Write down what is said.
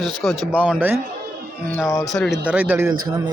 చూసుకోవచ్చు, బాగుంటాయి. ఒకసారి వీటి ధర అయితే అడిగి తెలుసుకుందాం.